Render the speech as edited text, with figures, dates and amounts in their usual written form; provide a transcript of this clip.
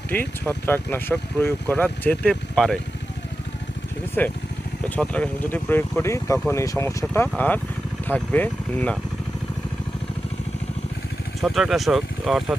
একটি ছত্রাকনাশক প্রয়োগ করা যেতে পারে, ঠিক আছে? তো ছত্রাকনাশক যদি প্রয়োগ করি তখন এই সমস্যাটা আর থাকবে না। ছত্রাকনাশক অর্থাৎ